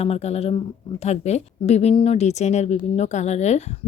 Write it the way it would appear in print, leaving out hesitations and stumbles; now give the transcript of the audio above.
আমার কালারের থাকবে, বিভিন্ন ডিজাইনের বিভিন্ন কালারের।